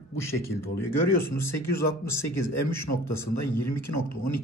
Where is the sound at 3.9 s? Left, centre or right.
Left.